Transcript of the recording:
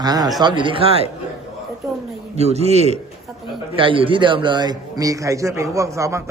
ซ้อมอยู่ที่ค่าย โจโจ้ไทยยิม อยู่ที่ สัตหีบ ไกลอยู่ที่เดิมเลย มีใครช่วยเป็นผู้ซ้อมบ้าง